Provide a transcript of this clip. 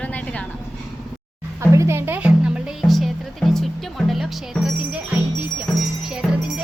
ഓരോന്നായിട്ട് കാണാം. അപ്പോഴത്തേണ്ടേ നമ്മളുടെ ഈ ക്ഷേത്രത്തിന് ചുറ്റും ഉണ്ടല്ലോ ക്ഷേത്രത്തിന്റെ ഐതിഹ്യം, ക്ഷേത്രത്തിന്റെ